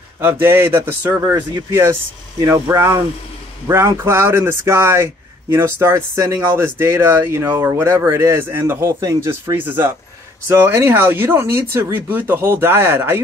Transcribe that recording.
of day that the servers, the UPS, you know, brown cloud in the sky, you know, starts sending all this data, you know, or whatever it is, and the whole thing just freezes up. So anyhow, you don't need to reboot the whole diode. I